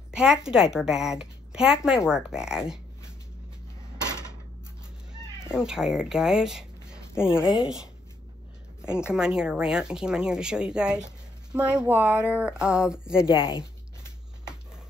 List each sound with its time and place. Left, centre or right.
0.1 s a woman's voice: centre
5.6 s a woman's voice: centre